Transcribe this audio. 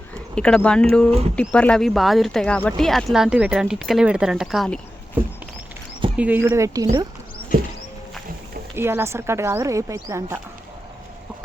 ఇక్కడ బండ్లు టిప్పర్లు అవి బాగా తిరుగుతాయి కాబట్టి అట్లాంటివి పెట్టారంట, ఇటుకలే పెడతారంట ఖాళీ. ఇక ఇది కూడా పెట్టిండు. ఇవాళ అసలు కట్ కాదు, రేపు అవుతుందంట.